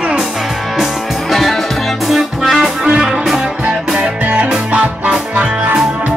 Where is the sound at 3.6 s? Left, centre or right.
Right.